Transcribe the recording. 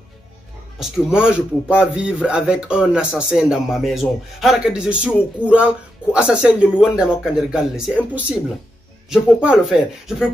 Parce que moi, je peux pas vivre avec un assassin dans ma maison. Hara kadi je suis au courant ko assassin jo mi wonda makko ka nder galle. C'est impossible. Je peux pas le faire. Je peux.